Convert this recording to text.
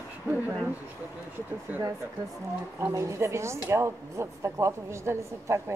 Защото сега скъсваме. Ама иди да видиш сега зад стъклото, вижда ли се това, което